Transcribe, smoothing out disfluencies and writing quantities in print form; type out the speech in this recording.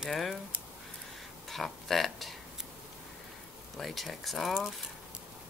Go. Pop that latex off.